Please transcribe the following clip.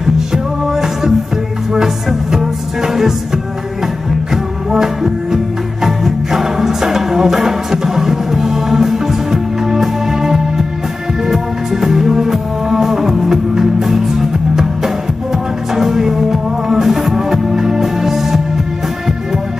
Show us the faith we're supposed to display. Come what may, you can't. Now what do you want? What do you want? What do you want from us? What